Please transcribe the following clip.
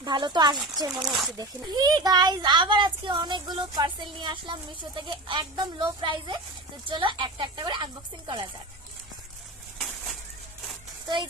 ভালো তো আসছে মনে হচ্ছে, দেখি। হি গাইজ, আবার আজকে অনেকগুলো পার্সেল নিয়ে আসলাম মিশো থেকে একদম লো প্রাইসে। তো চলো একটা একটা করে আনবক্সিং করা যাক। তো এই